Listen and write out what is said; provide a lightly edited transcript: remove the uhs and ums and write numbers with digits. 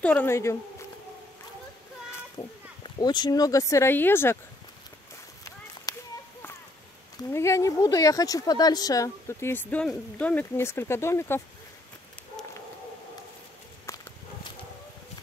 Сторону идем. Очень много сыроежек. Но я не буду, я хочу подальше. Тут есть домик, несколько домиков.